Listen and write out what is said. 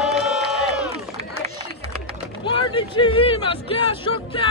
Borne de rimas, quem achou que